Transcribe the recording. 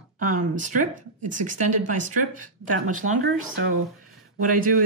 strip. It's extended my strip that much longer. So what I do